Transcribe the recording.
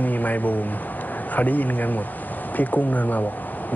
มีไมค์บูมเขาได้ยินกันหมด พี่กุ้งเดินมาบอก